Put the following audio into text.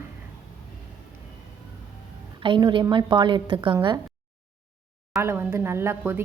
500 ml பால் எடுத்துக்கோங்க. பாலை வந்து நல்லா கொதி.